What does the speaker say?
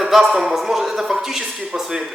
Даст вам возможность, это фактически по своей.